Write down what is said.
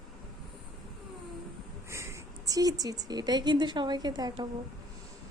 ছি ছি ছি, এটাই কিন্তু সবাইকে দেখাবো।